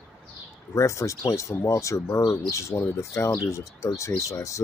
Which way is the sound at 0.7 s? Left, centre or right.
Left.